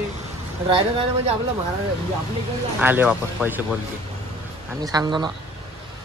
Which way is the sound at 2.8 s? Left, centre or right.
Centre.